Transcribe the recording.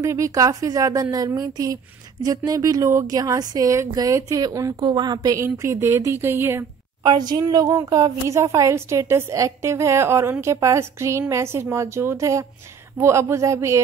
भी काफ़ी ज़्यादा नरमी थी। जितने भी लोग यहाँ से गए थे, उनको वहाँ पे एंट्री दे दी गई है और जिन लोगों का visa file status active है और उनके पास ग्रीन मैसेज मौजूद है, वो अबू धाबी।